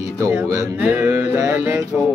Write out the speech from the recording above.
Och en öl eller två.